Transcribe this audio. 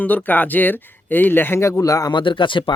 সুন্দর কাজের এই লেহেঙ্গাগুলা আমাদের কাছে।